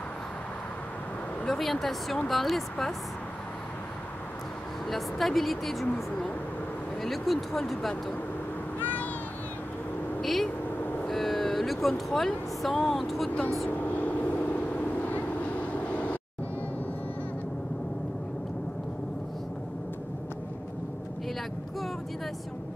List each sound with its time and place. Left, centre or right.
1.5 s speech: centre
4.8 s speech: centre
8.7 s a sound: left
10.2 s vehicle: centre
10.8 s vehicle: left
11.1 s speech: centre
13.7 s vehicle: left